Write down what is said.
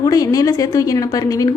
கூட என்னையில சேர்த்து வைக்க நினைப்பாரு நிவின்.